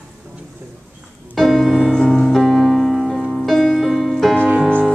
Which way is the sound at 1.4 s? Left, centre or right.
Centre.